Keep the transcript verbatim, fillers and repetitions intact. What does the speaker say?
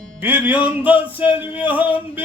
Bir yanda Selvihan.